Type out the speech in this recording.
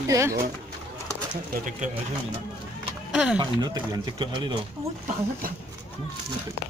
有隻腳喺出面啦，發現咗敵人隻腳喺呢度。